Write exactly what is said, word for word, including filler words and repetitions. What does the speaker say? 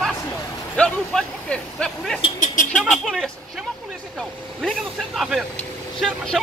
Assim, ó. Eu não pode por quê? Você é polícia? Chama a polícia, chama a polícia então. Liga no cento e noventa. Chama, chama.